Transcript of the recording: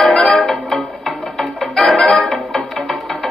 (no speech)